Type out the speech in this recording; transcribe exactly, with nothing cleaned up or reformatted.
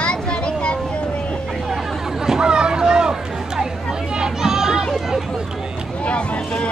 That's why they kept you.